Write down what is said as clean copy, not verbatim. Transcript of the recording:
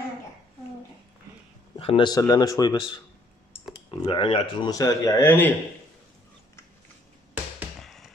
خلنا نستنى شوي بس. يا عيني على الترموسات يا عيني.